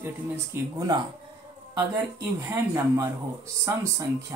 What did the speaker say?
It means की गुना अगर even number हो, सम संख्या।